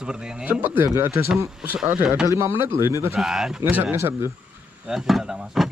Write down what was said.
Seperti ini. Cepet ya, nggak ada 5 menit loh ini tadi. Ngeset-ngeset tuh. Ya, tinggal tak masukin.